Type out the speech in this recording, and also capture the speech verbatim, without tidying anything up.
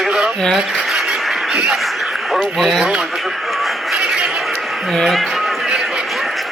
এক এক এক।